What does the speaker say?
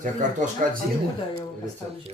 Це картошка від Зіни? Куди я його Или це поставлю?